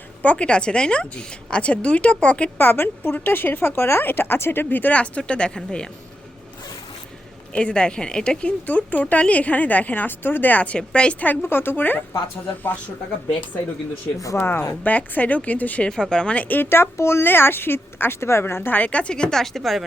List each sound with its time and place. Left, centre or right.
0.2 s speech: left
2.6 s speech: left
4.0 s speech: left
4.6 s a woman's voice: left
4.9 s speech: left
7.5 s speech: centre
8.6 s a woman's voice: left
11.4 s speech: left
14.2 s speech: left
14.8 s a woman's voice: left
15.9 s speech: centre
16.6 s speech: left
18.8 s speech: left
19.1 s speech: centre